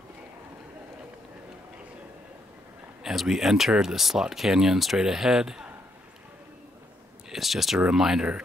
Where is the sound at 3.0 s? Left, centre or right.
Centre.